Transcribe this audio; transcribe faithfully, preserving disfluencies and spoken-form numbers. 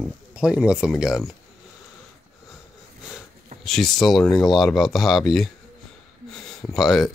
Playing with them again. She's still learning a lot about the hobby, but